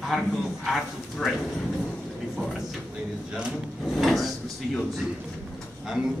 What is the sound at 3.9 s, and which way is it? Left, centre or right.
Speech, centre.